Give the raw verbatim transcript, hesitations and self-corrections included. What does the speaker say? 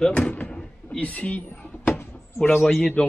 Ici, vous la voyez donc.